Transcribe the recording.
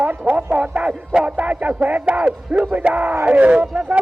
ขอกอดได้กอดได้จะแสงได้หรือไม่ได้ บอกนะครับ